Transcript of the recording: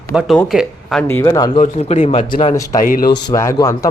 But okay. And even Allu Arjun కూడా ఈ మధ్యన ఆయన స్టైల్, స్వాగ్ అంతా.